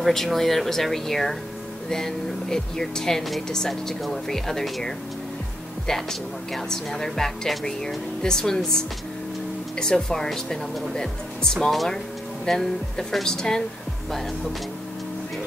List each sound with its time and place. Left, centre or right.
0.0 s speech: centre